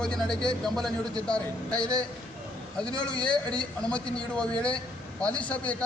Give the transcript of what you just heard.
ನಡೆಗೆ ಬೆಂಬಲ ನೀಡುತ್ತಿದ್ದಾರೆ. ಕಾಯ್ದೆ 17A ಅಡಿ ಅನುಮತಿ ನೀಡುವ ವೇಳೆ ಪಾಲಿಸಬೇಕಾದ.